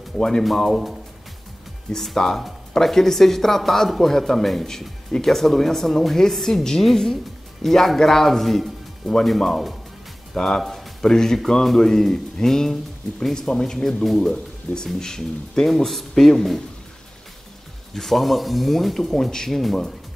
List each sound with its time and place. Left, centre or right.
0.4 s a man's voice: centre
10.3 s speech: centre
17.9 s a man's voice: centre